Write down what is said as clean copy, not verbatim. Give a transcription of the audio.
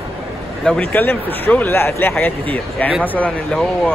لو بنتكلم في الشغل لا هتلاقي حاجات كتير، يعني جدا. مثلا اللي هو.